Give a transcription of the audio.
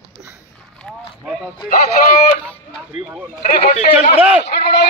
Last round. 340. चल पुढे.